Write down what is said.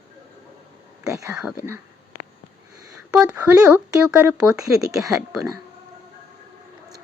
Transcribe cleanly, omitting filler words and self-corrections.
দেখা হবে না। পথ ভুলেও কেউ কারো পথের দিকে হাঁটব না।